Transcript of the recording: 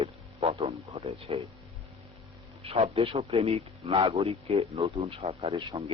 পতন ঘটেছে। সব দেশপ্রেমিক নাগরিককে নতুন সরকারের সঙ্গে।